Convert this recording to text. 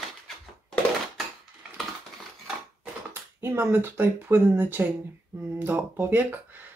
I mamy tutaj płynny cień do powiek.